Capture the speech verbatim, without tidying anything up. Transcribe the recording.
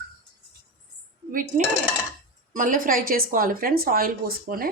వీటిని మళ్ళీ ఫ్రై చేసుకోవాలి ఫ్రెండ్స్, ఆయిల్ పోసుకొని.